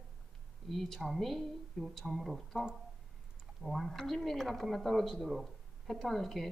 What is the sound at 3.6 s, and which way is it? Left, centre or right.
A woman's voice, centre.